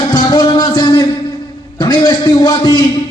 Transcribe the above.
ઠાકોરોના છે અને ઘણી વસ્તી હોવાથી.